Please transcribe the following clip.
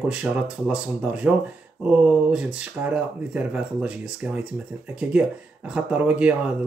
Kul ccher ad ṭṭfen la somme d'argent, ur sen-tecqa ara di terbaɛt n la JSK, aytmaten. Akkagi, axaṭer wagi d